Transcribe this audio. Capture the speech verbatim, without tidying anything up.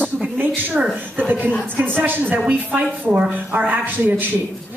Who can make sure that the con- concessions that we fight for are actually achieved.